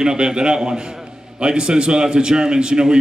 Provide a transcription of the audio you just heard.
Up after that one. I like to send this one out to Germans. You know who you